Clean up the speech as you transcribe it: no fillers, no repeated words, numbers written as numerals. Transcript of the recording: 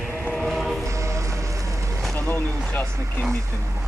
Шановні учасники мітингу.